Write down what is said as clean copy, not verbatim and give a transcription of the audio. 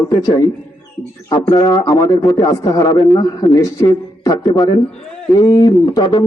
বলতে চাই, আপনারা আমাদের প্রতি আস্থা হারাবেন না, নিশ্চিত থাকতে পারেন। এই তদন্ত।